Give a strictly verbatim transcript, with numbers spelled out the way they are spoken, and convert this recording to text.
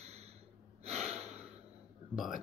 But